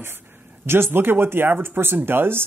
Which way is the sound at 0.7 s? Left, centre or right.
Right.